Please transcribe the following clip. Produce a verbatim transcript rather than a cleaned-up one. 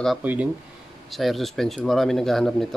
Pwedeng sa air suspension. Marami naghahanap nito.